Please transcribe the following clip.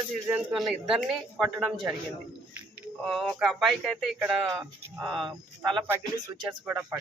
Citizens ఉన్న ఇద్దరిని కొట్టడం జరిగింది. ఒక అబ్బాయికి అయితే ఇక్కడ తల పగిలి సూచర్స్ కూడా పడి.